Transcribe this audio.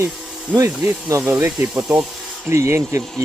Ну і, звісно, великий поток клієнтів. І